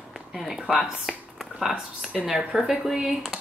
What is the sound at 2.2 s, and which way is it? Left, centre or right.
Speech, centre.